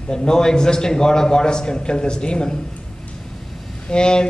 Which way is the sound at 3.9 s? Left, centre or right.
Left.